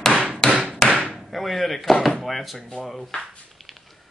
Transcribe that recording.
And we hit it kind of a glancing blow.